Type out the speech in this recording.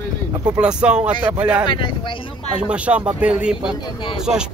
A população a trabalhar, as machambas bem limpas, só as.